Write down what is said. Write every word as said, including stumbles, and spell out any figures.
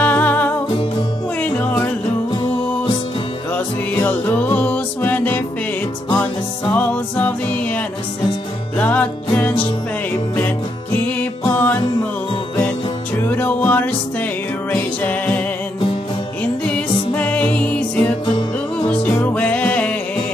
Win or lose, 'cause we all lose when they fit on the souls of the innocents. Blood-drenched pavement, keep on moving through the water, stay raging. In this maze you could lose your way.